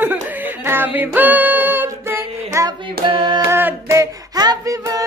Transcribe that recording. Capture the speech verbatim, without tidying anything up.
Happy birthday, happy birthday, happy birthday.